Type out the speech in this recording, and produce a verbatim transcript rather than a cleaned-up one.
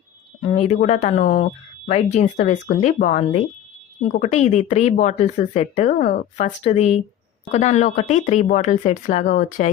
ఇది కూడా తను వైట్ జీన్స్తో వేసుకుంది, బాగుంది. ఇంకొకటి ఇది three bottles set. ఫస్ట్ది ఒకదానిలో ఒకటి three bottle sets లాగా వచ్చాయి.